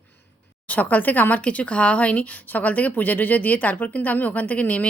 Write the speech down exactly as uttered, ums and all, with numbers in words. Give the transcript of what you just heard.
সকাল থেকে আমার কিছু খাওয়া হয়নি। সকাল থেকে পূজা টুজা দিয়ে তারপর কিন্তু আমি ওখান থেকে নেমে।